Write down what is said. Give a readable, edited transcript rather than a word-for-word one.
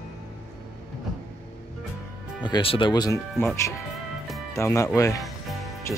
Okay, so there wasn't much down that way.